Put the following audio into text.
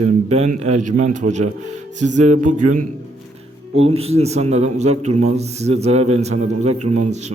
Ben Ercüment Hoca. Sizlere bugün olumsuz insanlardan uzak durmanız, size zarar veren insanlardan uzak durmanız için.